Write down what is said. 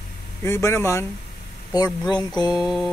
Yung iba naman, Ford Bronco.